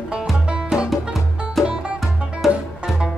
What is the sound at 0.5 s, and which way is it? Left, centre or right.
Music, centre.